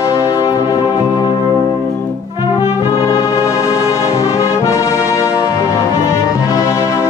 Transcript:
(no speech)